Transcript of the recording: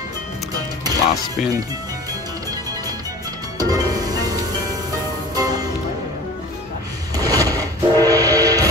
Last spin.